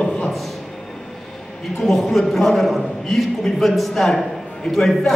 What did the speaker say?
Gas. Hier kom 'n groot brander aan. Hier kom die wind sterk. En toe hy weg